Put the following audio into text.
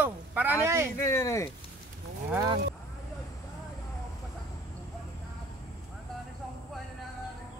Parane ae. Ini.